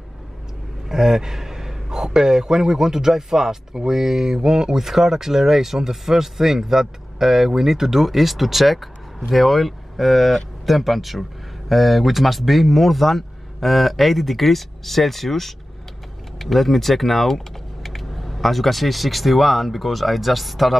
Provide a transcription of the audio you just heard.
When we want to drive fast, we want with hard acceleration, the first thing that we need to do is to check the oil temperature, which must be more than 80 degrees Celsius. Let me check now. As you can see, 61, because I just start.